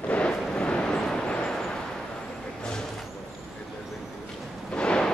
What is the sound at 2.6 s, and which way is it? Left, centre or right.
Vehicle, centre.